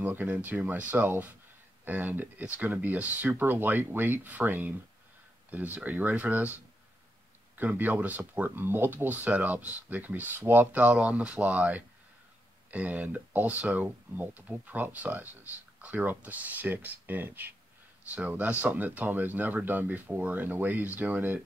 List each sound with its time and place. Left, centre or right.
0.0 s speech: right
7.5 s speech: right